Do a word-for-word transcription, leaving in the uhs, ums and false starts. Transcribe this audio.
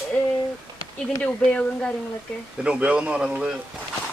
ഇതിന്റെ ഉപയോഗം കാര്യങ്ങളൊക്കെ? ഇതിന്റെ ഉപയോഗം എന്ന് പറയുന്നത്.